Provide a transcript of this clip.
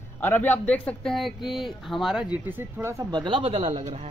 और अभी आप देख सकते हैं कि हमारा जीटीसी थोड़ा सा बदला बदला लग रहा है।